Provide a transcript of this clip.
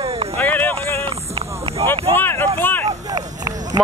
I got him, I got him. I'm flat, I'm flat. Come